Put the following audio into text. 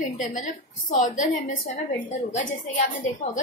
Winter मतलब southern hemisphere में winter होगा। जैसे कि आपने देखा होगा।